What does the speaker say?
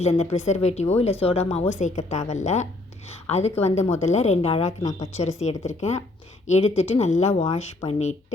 இல்லை இந்த ப்ரிசர்வேட்டிவோ இல்லை சோடாமாவோ சேர்க்க தேவையில்ல. அதுக்கு வந்து முதல்ல 2 அழாக்கு நான் பச்சரிசி எடுத்திருக்கேன். எடுத்துகிட்டு நல்லா வாஷ் பண்ணிவிட்டு.